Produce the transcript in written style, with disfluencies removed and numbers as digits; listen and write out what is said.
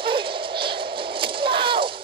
No!